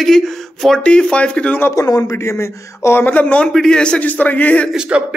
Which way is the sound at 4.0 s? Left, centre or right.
Left.